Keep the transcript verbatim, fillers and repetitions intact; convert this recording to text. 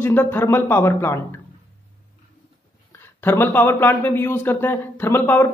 In the thermal power plant. Thermal power plant में भी use करते हैं। Thermal power.